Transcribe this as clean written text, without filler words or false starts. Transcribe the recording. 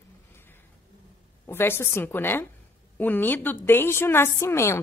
O verso 5, né? Unido desde o nascimento.